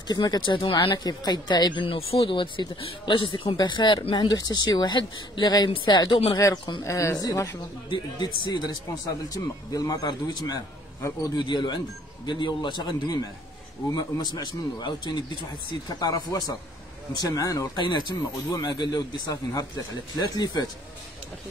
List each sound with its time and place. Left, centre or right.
0.1 s speech: left
0.9 s speech: left
4.4 s a woman's voice: left
6.8 s speech: left
7.9 s a woman's voice: left
9.3 s a woman's voice: left
11.0 s speech: left
11.3 s a woman's voice: left
15.9 s a woman's voice: left
17.7 s speech: left
18.5 s a woman's voice: left